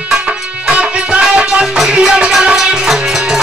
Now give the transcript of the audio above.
और कितने पक्षी।